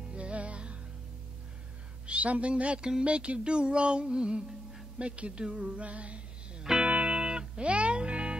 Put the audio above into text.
Yeah. Something that can make you do wrong, make you do right. Yeah.